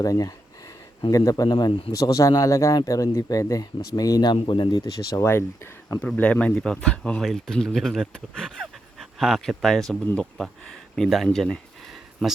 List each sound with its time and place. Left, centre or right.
0.0 s speech: left
1.5 s speech: left
2.0 s speech: left
4.8 s speech: left
5.2 s speech: left
6.1 s speech: centre